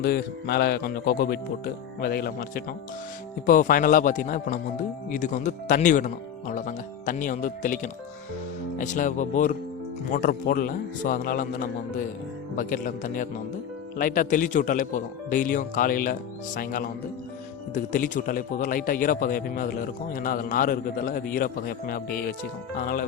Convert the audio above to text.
வந்து மேலே கொஞ்சம் கோகோபீட் போட்டு விதைகளை மறைச்சிட்டோம். இப்போ ஃபைனலாக பார்த்தீங்கன்னா இப்போ நம்ம வந்து இதுக்கு வந்து தண்ணி விடணும், அவ்வளோதாங்க. தண்ணியை வந்து தெளிக்கணும். ஆக்சுவலாக இப்போ போர் மோட்டர் போடல. ஸோ அதனால் வந்து நம்ம வந்து பக்கெட்டில் இருந்து தண்ணி எடுத்துன்னு வந்து லைட்டாக தெளிச்சு விட்டாலே போதும். டெய்லியும் காலையில் சாயங்காலம் வந்து இதுக்கு தெளிச்சு விட்டாலே போதும். லைட்டாக ஈரப்பதம் எப்பயுமே அதில் இருக்கும். ஏன்னா அதில் நார் இருக்கிறதால அது ஈரப்பதம் எப்பவுமே அப்படியே வச்சுக்கும். அதனால்.